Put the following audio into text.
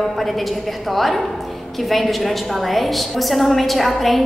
O pas de deux de repertório, que vem dos grandes balés. Você normalmente aprende